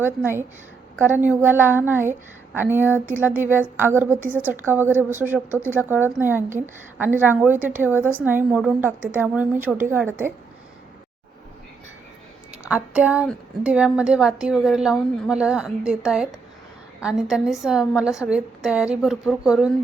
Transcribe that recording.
नाही, कारण युगा लहान आहे आणि तिला दिव्या अगरबत्तीचा चटका वगैरे बसू शकतो, तिला कळत नाही आणखीन. आणि रांगोळी ती ठेवतच नाही, मोडून टाकते, त्यामुळे मी छोटी काढते. आत्या दिव्यामध्ये वाती वगैरे लावून मला देत आहेत आणि त्यांनीच मला सगळी तयारी भरपूर करून.